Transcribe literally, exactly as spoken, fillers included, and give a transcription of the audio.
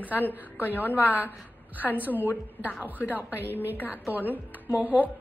ຊັ້ນກໍຍ້ອນວ່າຄັນສົມມຸດດາວຄືດາວໄປເມກາຕອນ ມ.ຫົກ.